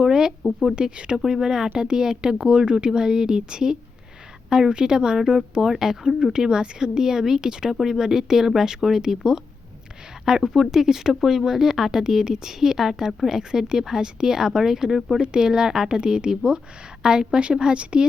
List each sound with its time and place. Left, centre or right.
0.0 s a sound: centre
0.8 s a woman's voice: right
1.2 s speech: centre
10.2 s a woman's voice: centre